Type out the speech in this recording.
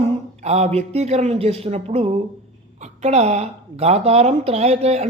ఆ వ్యక్తీకరణం చేస్తున్నప్పుడు అక్కడ గాతారం త్రాయతే.